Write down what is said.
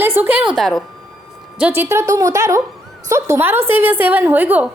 સુખેન ઉતારો. જો ચિત્ર તુમ ઉતારો સો તુમારો સેવ્ય સેવન હોયગો.